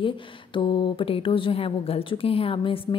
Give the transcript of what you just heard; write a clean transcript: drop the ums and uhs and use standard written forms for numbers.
तो पोटैटोज़ जो हैं वो गल चुके हैं। अब मैं इसमें